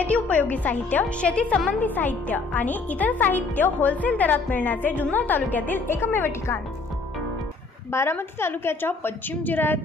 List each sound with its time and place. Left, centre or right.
0.0 s speech: centre
7.9 s speech: left